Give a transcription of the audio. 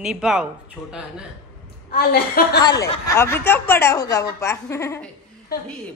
निभाओ। छोटा है ना। आले। आले, अभी कब बड़ा होगा पापा? नहीं।